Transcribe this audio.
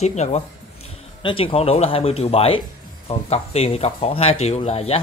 Ship nha các bác. Nếu chuyển khoản đủ là 20 triệu 7, còn cọc tiền thì cọc khoảng 2 triệu là giá.